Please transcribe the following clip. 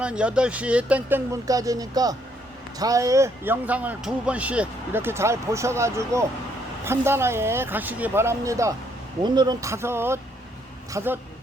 8시 땡땡분까지니까 잘 영상을 두 번씩 이렇게 잘 보셔가지고 판단하에 가시기 바랍니다. 오늘은 다섯.